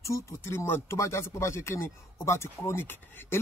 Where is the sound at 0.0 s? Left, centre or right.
Left.